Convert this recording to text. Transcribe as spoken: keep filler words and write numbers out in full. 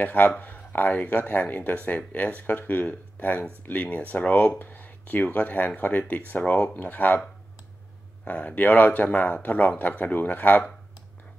นะครับ I ก็แทน intercept S ก็คือแทน linear slope Q ก็แทน quadratic slope นะครับ เดี๋ยวเราจะมาทดลองทำกันดูนะครับ